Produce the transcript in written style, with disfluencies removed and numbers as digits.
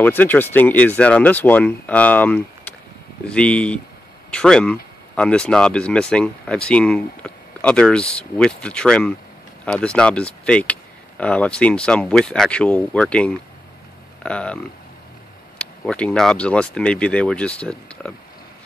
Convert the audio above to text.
What's interesting is that on this one, the trim on this knob is missing. I've seen others with the trim. This knob is fake. I've seen some with actual working knobs, unless maybe they were just a